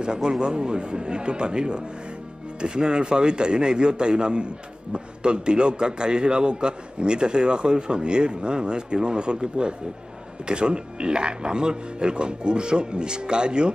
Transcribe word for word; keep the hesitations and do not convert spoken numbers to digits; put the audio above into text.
Se ha colgado el señorito Panero. Este es una analfabeta y una idiota y una tontiloca, cállese la boca y métase debajo del somier, nada más, que es lo mejor que puede hacer. Que son, la, vamos, el concurso Miscallo.